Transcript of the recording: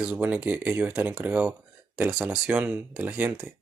Se supone que ellos están encargados de la sanación de la gente.